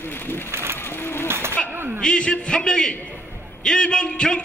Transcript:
23명이 일본